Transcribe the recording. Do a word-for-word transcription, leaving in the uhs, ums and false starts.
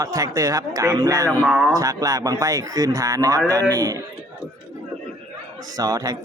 แท็กเตอร์ครับกำลังชักลากบังไฟขึ้นฐานนะครับตอนนี้ สอแท็ก